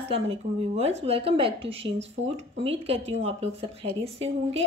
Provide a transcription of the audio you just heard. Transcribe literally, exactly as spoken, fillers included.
अस्सलाम वालेकुम viewers, welcome back to Sheen's Food। उम्मीद करती हूँ आप लोग सब खैरियत से होंगे।